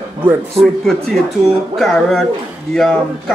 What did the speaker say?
Breadfruit, sweet potato, carrot, the